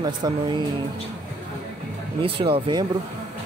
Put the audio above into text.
Nós estamos em início de novembro.